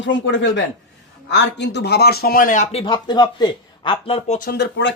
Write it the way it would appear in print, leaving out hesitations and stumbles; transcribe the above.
Confirm করে ফেলবেন, আর কিন্তু ভাবার সময় নেই। আপনি ভাবতে ভাবতে আপনার পছন্দের প্রোডাক্ট।